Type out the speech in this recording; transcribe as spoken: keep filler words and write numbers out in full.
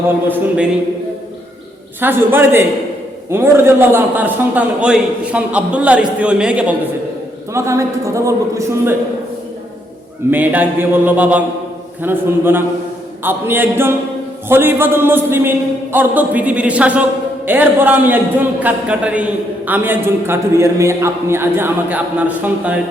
বলবো, শুনবেনি? শাশুর বাড়িতে উমর রাদিয়াল্লাহু তাআলা তার সন্তান ওই আব্দুল্লাহর স্ত্রী ওই মেয়েকে বলতেছে, তোমাকে আমি একটু কথা বলবো, তুমি শুনবে? মেয়ে ডাক দিয়ে বলল, বাবা কেন শুনবো না? আপনি একজন খলিফাতুল মুসলিমিন, অর্ধ পৃথিবীর শাসক, এরপর আমি একজন কাঠকাটারি, আমি একজন কাঠুরিয়ার মেয়ে, আপনি আজ আমাকে আপনার সন্তানের।